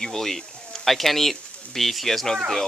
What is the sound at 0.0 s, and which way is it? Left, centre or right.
Speech, centre.